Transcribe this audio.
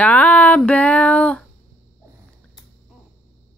Belle.